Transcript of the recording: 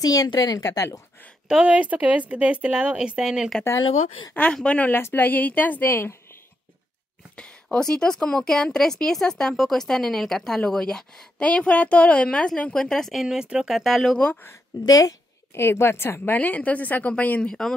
Sí entra en el catálogo. Todo esto que ves de este lado está en el catálogo. Ah, bueno, las playeritas de ositos, como quedan 3 piezas, tampoco están en el catálogo ya. De ahí en fuera todo lo demás lo encuentras en nuestro catálogo de WhatsApp, ¿vale? Entonces acompáñenme, vamos.